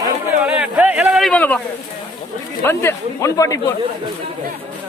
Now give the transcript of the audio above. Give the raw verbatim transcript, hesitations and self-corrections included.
ஏய், எல்லாம் வெளியே போங்கப்பா. வந்து one forty four.